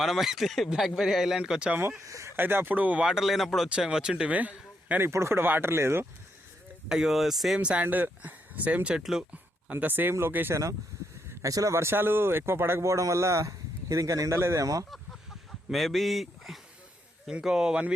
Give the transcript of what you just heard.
మనమైతే బ్లాక్బెర్రీ ఐలాండ్కి వచ్చాము. అయితే అప్పుడు వాటర్ లేనప్పుడు వచ్చింటిమి, కానీ ఇప్పుడు కూడా వాటర్ లేదు. అయ్యో, same sand, same చెట్లు, అంత సేమ్ లొకేషన్. యాక్చువల్గా వర్షాలు ఎక్కువ పడకపోవడం వల్ల ఇది ఇంకా నిండలేదేమో. మేబీ ఇంకో 1 వీక్.